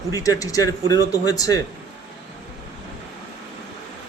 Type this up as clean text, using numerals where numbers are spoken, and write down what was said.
20টা টিচারে পরিণত হয়েছে।